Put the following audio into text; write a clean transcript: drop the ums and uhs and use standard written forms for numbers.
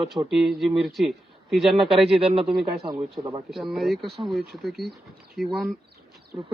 छोटी जी मिरची ती ज्यांना करायची त्यांना तुम्ही काय सांगू इच्छिता बाकी शेतकऱ्यांना? त्यांना एकच सांगू इच्छितो की ही वाण.